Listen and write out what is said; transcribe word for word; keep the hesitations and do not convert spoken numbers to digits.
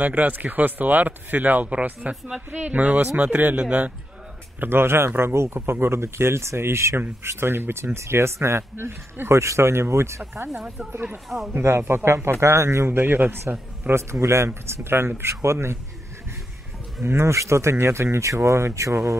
Виноградский хостел Арт, филиал просто. Мы смотрели. Мы его смотрели, да. Продолжаем прогулку по городу Кельце, ищем что-нибудь интересное, хоть что-нибудь. Пока нам это трудно. А, да, пока, пока не удается. Просто гуляем по центральной пешеходной. Ну, что-то нету ничего, чего.